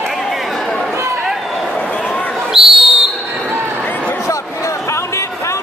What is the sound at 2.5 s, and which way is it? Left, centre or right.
Whistle, centre.